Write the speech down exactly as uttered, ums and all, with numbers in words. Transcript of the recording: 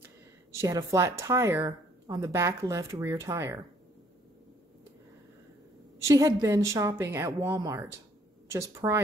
She had a flat tire on the back left rear tire. She had been shopping at Walmart just prior.